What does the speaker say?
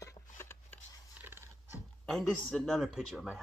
And this is another picture of my